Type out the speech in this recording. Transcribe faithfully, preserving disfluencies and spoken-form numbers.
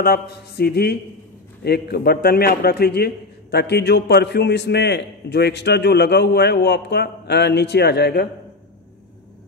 आप सीधी एक बर्तन में आप रख लीजिए, ताकि जो परफ्यूम इसमें जो एक्स्ट्रा जो लगा हुआ है वो आपका नीचे आ जाएगा।